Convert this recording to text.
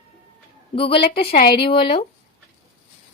Google, একটা শায়েরি বলো।